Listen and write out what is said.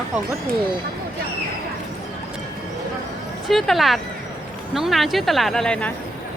ของก็ถูก ชื่อตลาด น้องนางชื่อตลาดอะไรนะ?